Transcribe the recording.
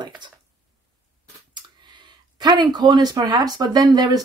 Cutting corners perhaps, but then there is